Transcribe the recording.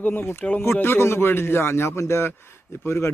കുട്ടികൾക്കൊന്നും പേടില്ല. ഞാൻ ഇപ്പം എന്റെ ഇപ്പോൾ ഒരു.